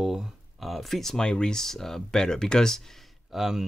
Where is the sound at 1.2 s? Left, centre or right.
Centre.